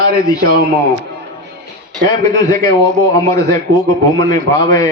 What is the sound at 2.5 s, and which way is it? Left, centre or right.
A man's voice, centre.